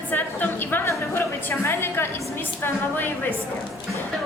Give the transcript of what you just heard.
Рецептом Івана Григоровича Мельника із міста Нової Виски.